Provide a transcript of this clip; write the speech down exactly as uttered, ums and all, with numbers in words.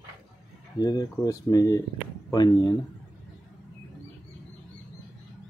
ये देखो इसमें ये पानी है ना।